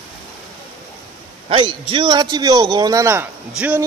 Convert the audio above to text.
はい、18秒57、12。